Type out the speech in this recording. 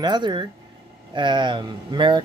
Another American.